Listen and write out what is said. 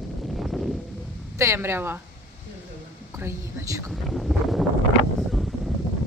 Темрява. Україночка.